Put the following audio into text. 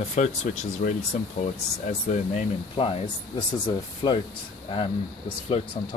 The float switch is really simple. It's as the name implies, this is a float. This floats on top.